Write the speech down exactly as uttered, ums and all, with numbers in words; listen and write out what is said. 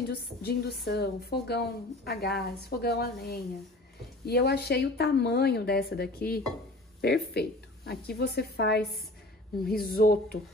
De indução, fogão a gás, fogão a lenha. E eu achei o tamanho dessa daqui perfeito. Aqui você faz um risoto.